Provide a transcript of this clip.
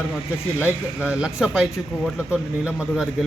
వచ్చేసి 1,00,000 పైచిలుకు ఓట్లతో నీలం మధు గారు.